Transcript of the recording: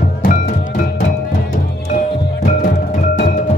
(no speech)